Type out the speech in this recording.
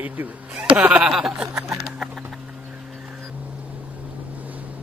You do it.